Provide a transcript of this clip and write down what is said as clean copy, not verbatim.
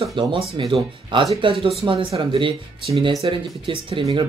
넘었음에도 아직까지도 수많은 사람들이 지민의 세렌디피티 스트리밍을